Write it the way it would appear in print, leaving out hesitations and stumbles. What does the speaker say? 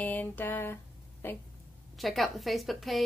And check out the Facebook page.